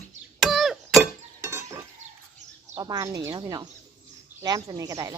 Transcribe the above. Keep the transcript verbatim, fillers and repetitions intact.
ประมาณนี้เนาะพี่น้อง แลมสนิก็ได้แล้ว